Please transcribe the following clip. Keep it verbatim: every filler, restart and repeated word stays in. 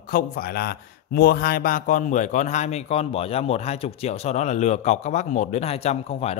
Không phải là mua hai ba con, mười con, hai mươi con, bỏ ra một hai chục triệu sau đó là lừa cọc các bác một đến hai trăm, không phải.